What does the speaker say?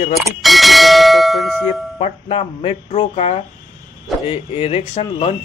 Ravi friends, ये Patna metro का erection launch.